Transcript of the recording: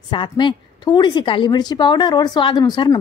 साथ में थोड़ी सी काली मिर्ची पाउडर और स्वाद अनुसार नमक।